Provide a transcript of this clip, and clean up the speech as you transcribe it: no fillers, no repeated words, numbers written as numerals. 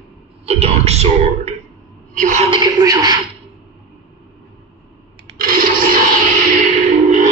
The Dark Sword. You're hard to get rid of.